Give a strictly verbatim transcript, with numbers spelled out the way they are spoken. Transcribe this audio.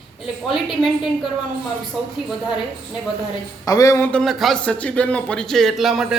એટલે quality maintain કરવાનું મારું સૌથી વધારે ને વધારે. હવે હું તમને ખાસ સચીબેનનો પરિચય એટલા માટે.